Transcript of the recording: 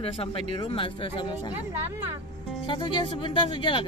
Sudah sampai di rumah, sudah sama-sama. 1 jam lama. 1 jam sebentar saja lah.